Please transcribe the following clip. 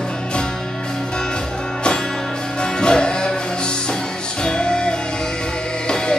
Privacy's.